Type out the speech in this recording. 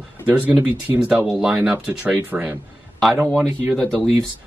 There's going to be teams that will line up to trade for him. I don't want to hear that the Leafs